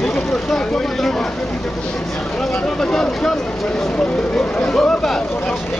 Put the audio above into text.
Λίγο μπροστά, ακόμα τράβα. Τράβα, τράβα, κι άλλο, κι άλλο.